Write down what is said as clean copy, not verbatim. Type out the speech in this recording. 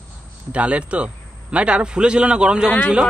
ডালের তো মা এটা আরো ফুলেছিল না গরম যখন ছিল?